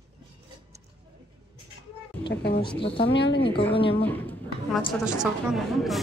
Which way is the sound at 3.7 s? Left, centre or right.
Centre.